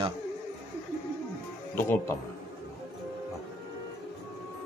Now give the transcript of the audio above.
どこおったん？